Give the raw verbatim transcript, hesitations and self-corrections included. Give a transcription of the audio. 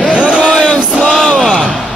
Героям слава!